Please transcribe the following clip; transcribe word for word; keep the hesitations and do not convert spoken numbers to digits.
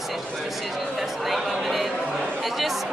Decisions, Decisions, that's the name of it. And it's just